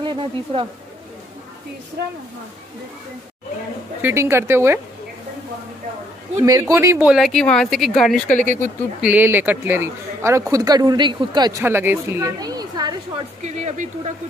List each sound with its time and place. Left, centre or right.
0.0 s speech: right
4.0 s speech: centre
6.4 s speech: centre
8.3 s speech: left
9.0 s speech: centre
13.4 s speech: right